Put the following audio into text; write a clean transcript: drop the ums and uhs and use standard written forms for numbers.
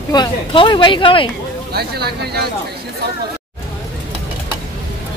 Chloe, where you going? 来，进来看一下。